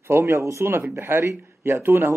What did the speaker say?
فهم يغوصون في البحار يأتونه.